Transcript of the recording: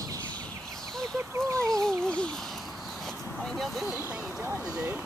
What a good boy. I mean, he'll do anything you tell him to do.